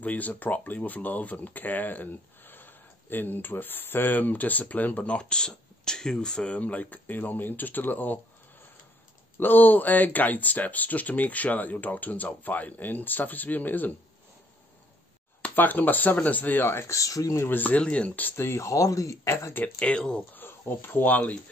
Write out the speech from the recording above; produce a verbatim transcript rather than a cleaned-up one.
Raise it properly with love and care and, and with firm discipline, but not too firm, like, you know what I mean? Just a little, little uh, guide steps just to make sure that your dog turns out fine. And Staffies to be amazing. Fact number seven is they are extremely resilient. They hardly ever get ill or poorly.